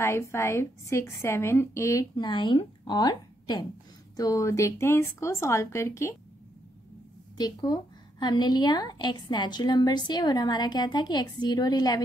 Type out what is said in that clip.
5 5 6 7 8 9 और 10। तो देखते हैं इसको सॉल्व करके। देखो हमने लिया x natural number से और हमारा क्या था कि x 0 और 11।